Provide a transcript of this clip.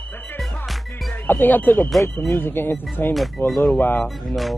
I think I took a break from music and entertainment for a little while, you know.